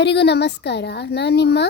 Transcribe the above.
ಎಲ್ಲರಿಗೂ ನಮಸ್ಕಾರ. ನಾನು ನಿಮ್ಮ.